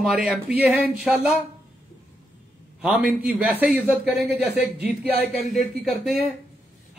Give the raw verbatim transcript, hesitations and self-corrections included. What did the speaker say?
हमारे M P A हैं। इंशाल्लाह हम इनकी वैसे ही इज्जत करेंगे जैसे एक जीत के आए कैंडिडेट की करते हैं।